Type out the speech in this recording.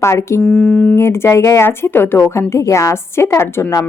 পার্কিংয়ের জায়গায় আছে তো ওখান থেকে আসছে, তার জন্য।